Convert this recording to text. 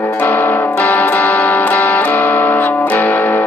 (no speech)